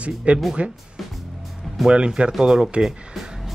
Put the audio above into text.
El buje. Voy a limpiar todo lo que